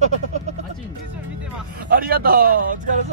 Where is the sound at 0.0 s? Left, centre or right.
Centre.